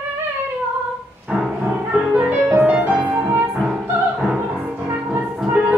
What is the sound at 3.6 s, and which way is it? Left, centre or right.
Opera, centre.